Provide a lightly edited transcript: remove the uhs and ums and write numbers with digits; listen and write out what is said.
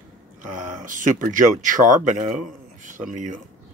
Super Joe Charboneau. Some of you